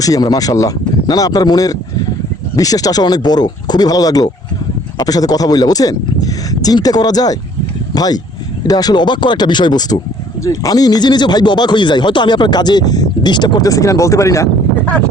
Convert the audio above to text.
খুশি আমরা, মাশাল্লাহ। না না, আপনার মনের বিশ্বাসটা আসলে অনেক বড়, খুবই ভালো লাগলো আপনার সাথে কথা বললাম, বুঝছেন? চিন্তা করা যায় ভাই, এটা আসলে অবাক করা একটা বিষয়বস্তু। আমি নিজে নিজে ভাই অবাক হয়ে যাই, হয়তো আমি আপনার কাজে ডিস্টার্ব করতেছি কিনা আমি বলতে পারি না।